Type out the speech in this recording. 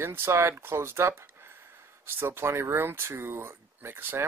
Inside, closed up, still plenty of room to make a sandwich.